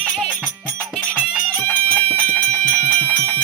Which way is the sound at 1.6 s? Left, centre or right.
Left.